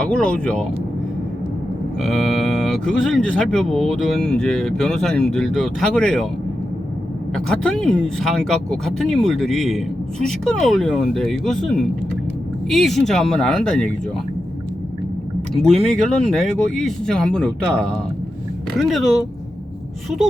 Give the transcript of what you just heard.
올라오죠. 그것을 이제 살펴보던 이제 변호사님들도 다 그래요. 야, 같은 사안 갖고 같은 인물들이 수십 건을 올려놓는데 이것은 이의 신청 한 번 안 한다는 얘기죠. 무혐의 결론 내고 이의 신청 한 번 없다. 그런데도 수도